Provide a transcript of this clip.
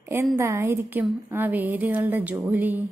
എന്തായിരിക്കും ആ വേരുകളുടെ ജോലി?